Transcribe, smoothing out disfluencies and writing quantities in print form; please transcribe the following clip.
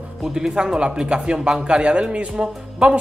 Utilizando la aplicación bancaria del mismo, vamos